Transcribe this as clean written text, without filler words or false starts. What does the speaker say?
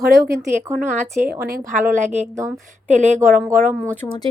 ঘরেও কিন্তু এখনও আছে, অনেক ভালো লাগে একদম তেলে গরম গরম মুচমুচে।